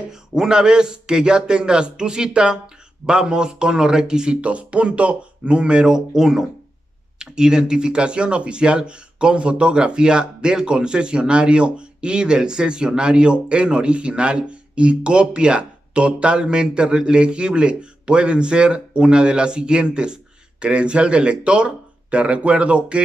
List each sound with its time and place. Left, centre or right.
0.1 s a man's voice: centre